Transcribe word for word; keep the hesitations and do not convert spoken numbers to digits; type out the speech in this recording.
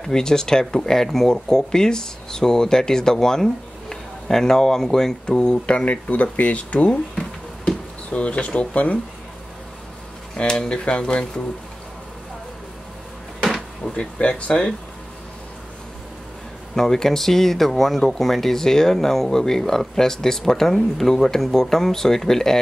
We just have to add more copies. So that is the one, and now I'm going to turn it to the page two. So just open, and if I'm going to put it back side, now we can see the one document is here. Now we will press this button, blue button bottom, so it will add.